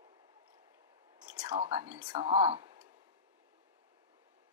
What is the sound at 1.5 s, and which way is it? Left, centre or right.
Speech, right.